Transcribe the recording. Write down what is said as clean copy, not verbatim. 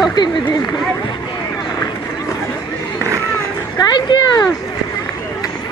Talking with him. Thank you.